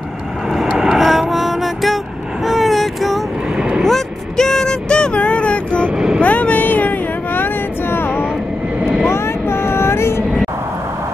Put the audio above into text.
I wanna go vertical. Let's get into vertical. Let me hear your body talk. Wide body.